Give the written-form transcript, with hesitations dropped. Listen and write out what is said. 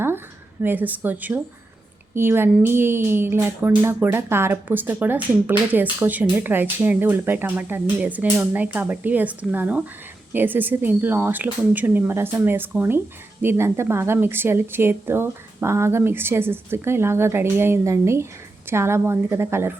వేసేసుకోవచ్చు. ఇవన్నీ లేకుండా కూడా కారపూసతో కూడా సింపుల్గా చేసుకోవచ్చండి. ట్రై చేయండి. ఉల్లిపాయ టమాటా అన్నీ వేసి నేను ఉన్నాయి కాబట్టి వేస్తున్నాను. వేసేసి దీంట్లో లాస్ట్లో కొంచెం నిమ్మరసం వేసుకొని దీన్ని అంతా బాగా మిక్స్ చేయాలి. చేత్తో బాగా మిక్స్ చేసేస్తే ఇలాగ రెడీ అయిందండి. చాలా బాగుంది కదా కలర్.